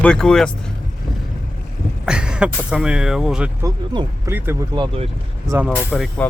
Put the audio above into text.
Квест. Пацани ложать, ну, плити викладають, заново перекладають.